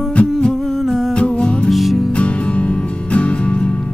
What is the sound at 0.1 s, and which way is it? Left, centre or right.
Humming, left.